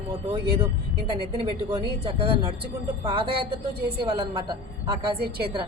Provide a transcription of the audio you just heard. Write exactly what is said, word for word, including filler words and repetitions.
Moto ఏదో ఇంత నెత్తిన పెట్టుకొని చక్కగా నడుచుకుంటూ పాదయాత్రతో చేసేవాళ్ళు అనమాట ఆ కాశీ క్షేత్రాన్ని.